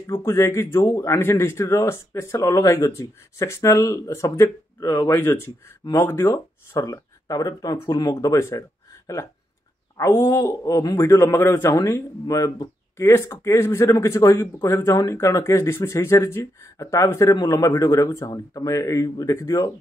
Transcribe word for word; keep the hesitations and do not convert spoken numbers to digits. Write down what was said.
ବୁକ୍କୁ ଯାଇକି ଯେଉଁ ancient ହିଷ୍ଟ୍ରିର special ଅଲଗା ହେଇକି ଅଛି, sectional subject wise ଅଛି, ମକ୍ ଦିଅ, ସରିଲା। ତାପରେ ତୁମେ ଫୁଲ୍ ମକ୍ ଦେବ ଏସ୍ଆଇର, ହେଲା। ଆଉ ମୁଁ ଭିଡ଼ିଓ ଲମ୍ବା କରିବାକୁ ଚାହୁଁନି। କେସ୍ କେସ୍ ବିଷୟରେ ମୁଁ କିଛି କହିକି କହିବାକୁ ଚାହୁଁନି, କାରଣ କେସ୍ ଡିସମିସ୍ ହେଇସାରିଛି। ଆଉ ତା ବିଷୟରେ ମୁଁ ଲମ୍ବା ଭିଡ଼ିଓ କରିବାକୁ ଚାହୁଁନି। ତୁମେ ଏଇ ଦେଖିଦିଅ।